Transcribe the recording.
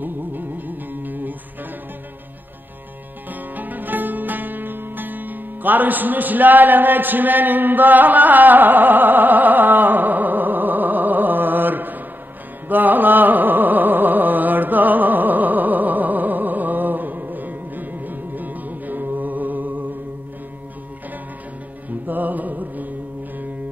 Karışmış lalene çimenin dağlar, dağlar, dağlar, dağlar.